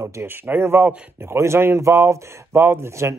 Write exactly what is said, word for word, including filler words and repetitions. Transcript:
Dea Schneider involved, Nicole is involved, involved. It's